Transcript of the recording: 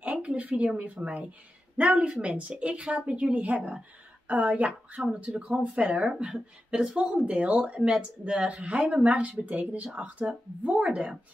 Enkele video meer van mij. Nou, lieve mensen, ik ga het met jullie hebben. Ja, gaan we natuurlijk gewoon verder met het volgende deel met de geheime magische betekenissen achter woorden.